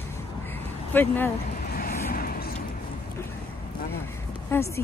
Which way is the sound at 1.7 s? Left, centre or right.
Left.